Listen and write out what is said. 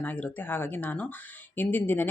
ಚೆನ್ನಾಗಿರುತ್ತೆ. ಹಾಗಾಗಿ ನಾನು ಹಿಂದಿನ ದಿನವೇ.